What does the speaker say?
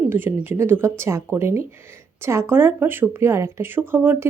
দুজনের জন্য 2 কাপ চা করে নিই। চা করার পর সুপ্রিয় আর একটা সুখবর দিল।